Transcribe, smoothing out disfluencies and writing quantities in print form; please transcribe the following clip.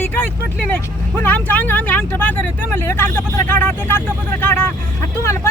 ही काहीच पटली नाही. पण आमच्या अंग आम्ही अंगठं बाजार आहे, ते म्हणले हे कागदपत्र काढा, ते कागदपत्र काढा आणि तुम्हाला.